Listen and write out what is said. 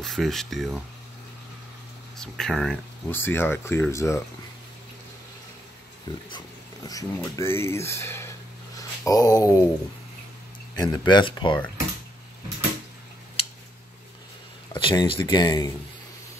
Fish still. Some current. We'll see how it clears up. A few more days. Oh, and the best part, I changed the game.